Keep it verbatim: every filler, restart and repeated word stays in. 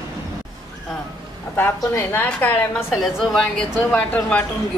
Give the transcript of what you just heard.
हा, आता आपण आहे ना काळ्या मसाल्याचं वांग्याचं वाटण वाटून घेऊ.